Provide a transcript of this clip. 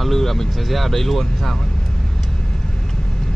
Lư là mình sẽ rẽ ở đây luôn hay sao ấy.